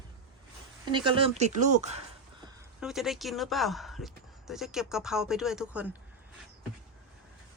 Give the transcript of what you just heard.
อันนี้ก็เริ่มติดลูก ลูกจะได้กินหรือเปล่าเราจะเก็บกะเพราไปด้วยทุกคน